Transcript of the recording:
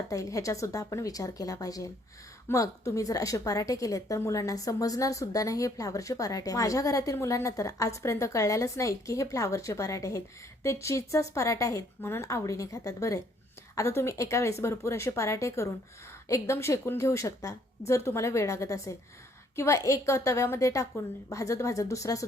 येईल ह्याच्यासुद्धा आपण विचार केला पाहिजे. मग तुम्ही जर असे पराठे केलेत तर मुलांना समजणार सुद्धा नाही हे फ्लावरचे पराठे. माझ्या घरातील मुलांना तर आजपर्यंत कळलेलंच नाहीत की हे फ्लावरचे पराठे आहेत, ते चीजचाच पराठे आहेत म्हणून आवडीने खातात. बरे, आता तुम्ही एका वेळेस भरपूर असे पराठे करून एकदम शेकून घेऊ शकता जर तुम्हाला वेळ लागत असेल, किंवा एक तव्यामध्ये टाकून भाजत भाजत दुसरा.